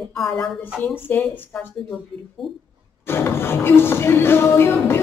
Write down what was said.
À l'anglicine, c'est Scratch You're Beautiful. You should know you're.